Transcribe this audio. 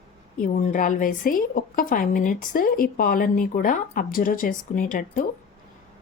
ఈ ఉండ్రాలు వేసి ఒక్క 5 మినిట్స్ ఈ పాలన్నీ కూడా అబ్జర్వ్ చేసుకునేటట్టు.